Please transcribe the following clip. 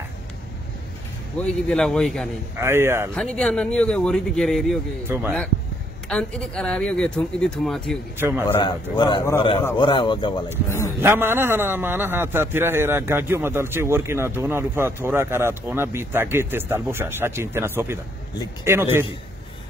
Woygidi laa woyganee? Ayyaal. Hanidi hananiyogee woridi gereeriyogee. Tuma. Qanxxidi qaraariyogee tum"idi tumaatiyogee. Tuma. Wora, wora, wora, wora wogga balay. La maana hanaa maana haattaa tira heeraa gaaggiyo madalchchee worqqinaa doonaa lufaa tooraa qaraa xoona biittaa geettees dalbbo shaash hachchi inttena sophida. Likke. Eeno Teedi.